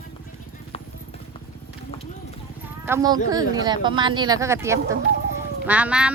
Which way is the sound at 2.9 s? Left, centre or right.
Centre.